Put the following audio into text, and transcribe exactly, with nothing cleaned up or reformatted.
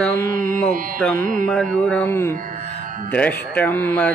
मुक्तं मधुरं द्रष्टं।